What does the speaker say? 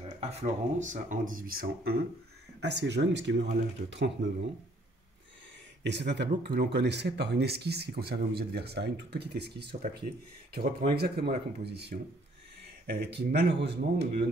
À Florence en 1801, assez jeune, puisqu'il meurt à l'âge de 39 ans. Et c'est un tableau que l'on connaissait par une esquisse qui est conservée au musée de Versailles, une toute petite esquisse sur papier, qui reprend exactement la composition, qui malheureusement ne nous donne